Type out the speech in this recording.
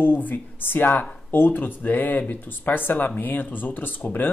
Se há outros débitos, parcelamentos, outras cobranças.